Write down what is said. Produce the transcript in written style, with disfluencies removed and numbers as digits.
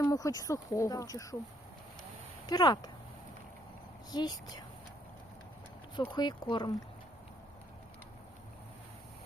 Йому хоч сухого, чи що. Пірат. Їсть сухий корм.